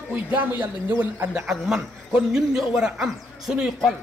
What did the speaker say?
Kuy jaamu Yàlla ñëwal ànd ak man. Kon ñun ñoo war a am suñuy xol.